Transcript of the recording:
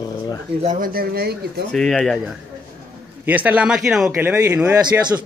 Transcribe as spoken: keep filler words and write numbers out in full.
Y la fuente del médico y todo. Sí, ya, ya, ya. Y esta es la máquina que el eme diecinueve hacía sus